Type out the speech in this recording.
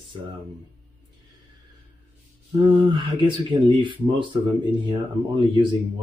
I guess we can leave most of them in here. I'm only using